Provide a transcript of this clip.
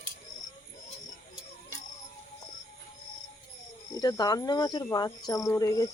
এটা দান্নে মাছের বাচ্চা মরে গেছে।